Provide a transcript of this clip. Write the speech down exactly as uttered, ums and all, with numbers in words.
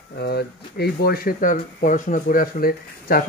এই বয়সে তার পড়াশোনা করে আসলে চাকরি।